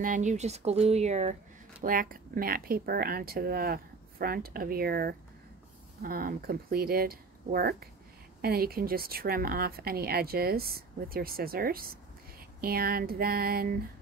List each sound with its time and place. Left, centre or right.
0.0 s speech: right